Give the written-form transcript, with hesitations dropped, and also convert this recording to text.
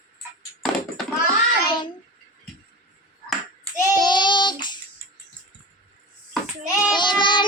5, 6, 7.